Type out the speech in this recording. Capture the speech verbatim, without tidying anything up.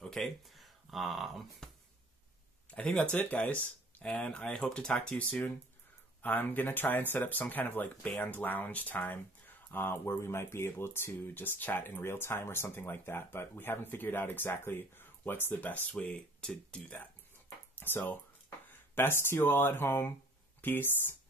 Okay? Um, I think that's it, guys. And I hope to talk to you soon. I'm gonna try and set up some kind of like band lounge time uh, where we might be able to just chat in real time or something like that. But we haven't figured out exactly what's the best way to do that. So best to you all at home. Peace.